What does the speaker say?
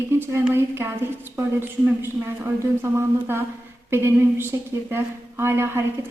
İlginç ve naif geldi. Hiç böyle düşünmemiştim. Yani öldüğüm zaman da bedenimin bir şekilde hala hareket